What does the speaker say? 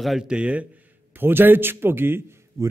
나갈 때에 보좌의 축복이.